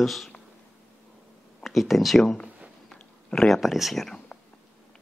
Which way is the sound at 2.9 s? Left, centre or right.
Centre.